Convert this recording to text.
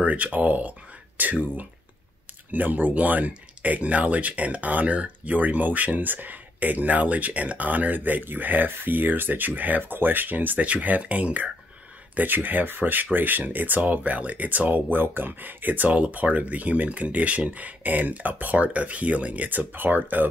Encourage all to, number one, acknowledge and honor your emotions. Acknowledge and honor that you have fears, that you have questions, that you have anger, that you have frustration. It's all valid. It's all welcome. It's all a part of the human condition and a part of healing. It's a part of